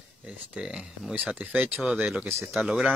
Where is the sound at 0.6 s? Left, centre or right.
Centre.